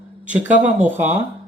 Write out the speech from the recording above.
Ciekawa mucha.